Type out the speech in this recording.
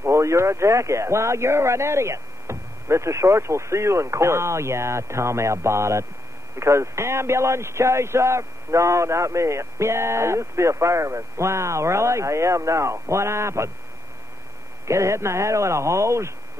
Well, you're a jackass. Well, you're an idiot. Mr. Shorts will see you in court. Oh, yeah, tell me about it. Because... Ambulance chaser? No, not me. Yeah. I used to be a fireman. Wow, really? I am now. What happened? Get hit in the head with a hose?